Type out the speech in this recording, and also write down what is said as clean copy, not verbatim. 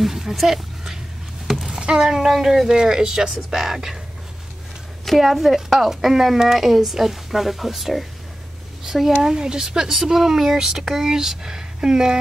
That's it. And then under there is just his bag. So yeah, oh, and then that is another poster. So yeah, I just put some little mirror stickers, and then.